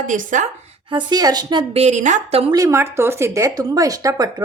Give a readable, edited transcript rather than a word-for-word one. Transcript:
ದಿವಸ ಹಸಿ ಅರ್ಶಿನದ ಬೇರಿನ ತಂಬುಳಿ ಮಾಡಿ ತೋರಿಸಿದ್ದೆ, ತುಂಬ ಇಷ್ಟಪಟ್ಟರು.